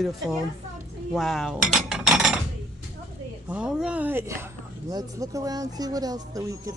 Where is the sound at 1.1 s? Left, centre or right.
Centre.